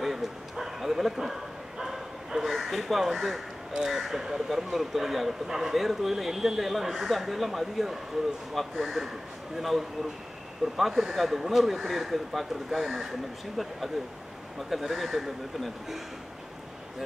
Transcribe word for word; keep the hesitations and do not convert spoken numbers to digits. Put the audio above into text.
நிறைய பேர் அதை விளக்கணும். இப்போ குறிப்பாக வந்து பெரம்பலூர் தொகுதியாகட்டும் அல்லது வேறு தொகுதியில் எங்கெங்கே எல்லாம் இருக்குது அங்கெல்லாம் அதிக ஒரு வாக்கு வந்திருக்கு. இது நான் ஒரு ஒரு பார்க்குறதுக்காக அந்த உணர்வு எப்படி இருக்குது பார்க்குறதுக்காக நான் சொன்ன விஷயம். பட் அது மக்கள் நிறைவேற்றிருந்ததற்கு நன்றி.